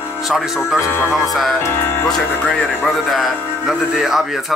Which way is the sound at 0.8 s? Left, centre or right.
Left.